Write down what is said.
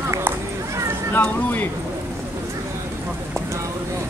Bravo lui!